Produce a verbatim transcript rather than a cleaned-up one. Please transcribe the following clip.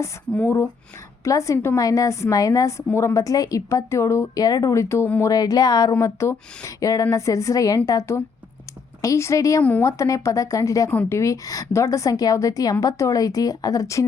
ಮೂರು. Plus into minus minus, ಮೂರೊಂಬತ್ತಲೆ ಇಪ್ಪತ್ತೇಳು, ಎರಡು ಉಳಿತು, ಮೂರೆರಡಲೆ ಆರು ಮತ್ತು ಎರಡನ್ನು ಸೇರಿಸಿದ್ರೆ ಎಂಟಾತು. ಈ ಶ್ರೇಣಿಯ ಮೂವತ್ತನೇ ಪದ ಕಂಡು ಹಿಡಿಯಕ್ಕೆ ಹೊಂಟೀವಿ. ದೊಡ್ಡ ಸಂಖ್ಯೆ ಯಾವುದೈತಿ? ಎಂಬತ್ತೇಳು ಐತಿ. ಅದ್ರ ಚಿಹ್ನೆ.